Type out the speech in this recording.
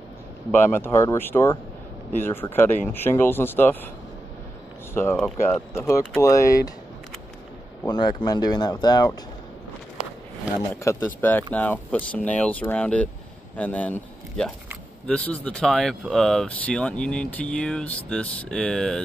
Buy them at the hardware store. These are for cutting shingles and stuff. So I've got the hook blade. Wouldn't recommend doing that without. And I'm gonna cut this back now, put some nails around it, and then, yeah. This is the type of sealant you need to use. This is